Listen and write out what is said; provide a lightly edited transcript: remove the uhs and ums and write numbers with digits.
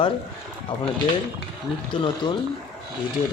আপনাদের নিত্য নতুন ভিডিও।